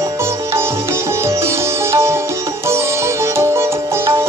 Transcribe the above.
(no speech)